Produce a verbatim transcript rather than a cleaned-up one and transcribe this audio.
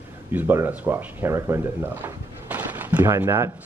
Use butternut squash. Can't recommend it enough. Behind that,